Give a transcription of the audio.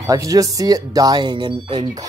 I could just see it dying and